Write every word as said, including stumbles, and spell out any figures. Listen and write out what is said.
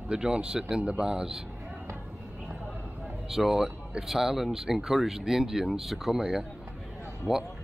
They don't sit in the bars. So if Thailand's encouraging the Indians to come here, what?